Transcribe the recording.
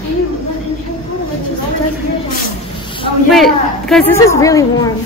Wait, guys, this is really warm.